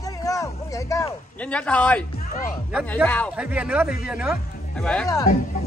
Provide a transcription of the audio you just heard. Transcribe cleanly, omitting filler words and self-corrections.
Không nhảy cao. Nhích nhích thôi. Nhích nhích. Thầy Việt nữa, thầy Việt nữa. Thầy Việt.